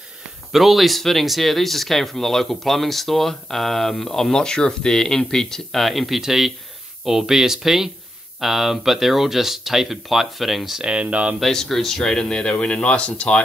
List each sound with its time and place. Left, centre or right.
0.5 s speech: centre
10.8 s speech: right
11.5 s speech: centre
12.0 s speech: centre